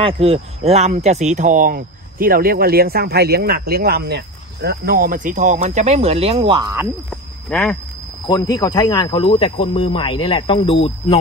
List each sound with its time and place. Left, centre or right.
0.0 s speech: right
7.1 s cricket: centre
8.3 s speech: centre